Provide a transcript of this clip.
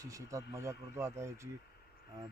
शेतात मजा करतो. आता याची.